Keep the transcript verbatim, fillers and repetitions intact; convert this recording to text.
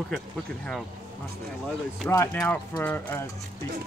Look at look at how much they Right now for a decent.